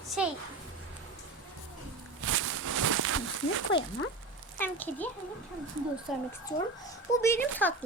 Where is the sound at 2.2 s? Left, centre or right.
Right.